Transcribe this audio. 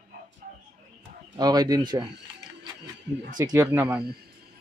Okay din siya. Secure naman.